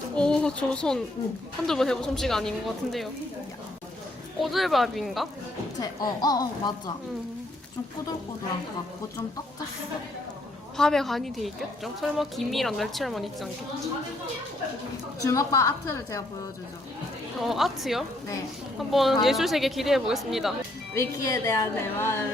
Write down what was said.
오, 저 손 한두 번 해본 솜씨가 아닌 것 같은데요. 꼬들밥인가? 맞아. 좀 꼬들꼬들한 것 같고 좀 떡졌어. 밥에 간이 돼 있겠죠? 설마 김이랑 날치알만 있지 않겠지? 주먹밥 아트를 제가 보여주죠. 아트요? 네. 한번 예술세계 기대해 보겠습니다. 위키에 대한 내 마음.